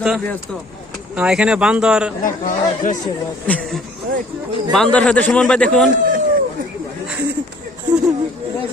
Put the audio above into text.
এখানে বান্দর, বান্দর সাথে সুমন ভাই দেখুন।